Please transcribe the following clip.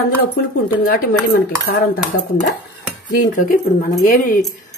అందులో పులుపు ఉంటుంది కాబట్టి మళ్ళీ మనకి కారం తగ్గకుండా దీంట్లోకి ఇప్పుడు మనం ఏమి